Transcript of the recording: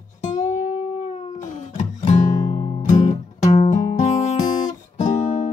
(no speech)